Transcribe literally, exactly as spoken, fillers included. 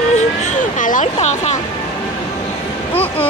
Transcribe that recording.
อ่ะร้องต่อค่ะ อือ